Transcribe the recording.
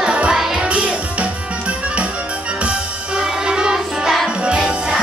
De Guayaquil. Quan la música comença.